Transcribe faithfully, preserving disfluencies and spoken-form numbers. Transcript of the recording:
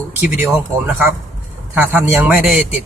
คลิปวิดีโอของผมนะครับ ถ้าท่านยังไม่ได้ติด